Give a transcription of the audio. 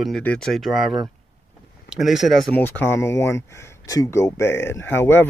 And it did say driver. And they said that's the most common one to go bad. However,